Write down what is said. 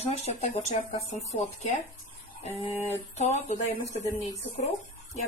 W zależności od tego, czy jabłka są słodkie, to dodajemy wtedy mniej cukru. Ja